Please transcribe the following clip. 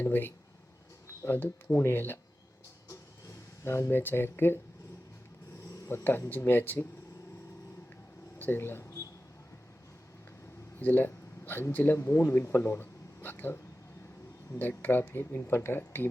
ஜனவரி, அது பூனேயில் 4 மேட்ச் ஆகிருக்கு. மொத்தம் 5 மேட்ச்சு, சரிங்களா? இதில் 5ல் 3 வின் பண்ணணும். அதான் இந்த ட்ராஃபியை வின் பண்ணுற டீம்.